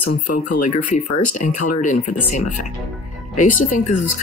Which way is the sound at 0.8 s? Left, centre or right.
Left.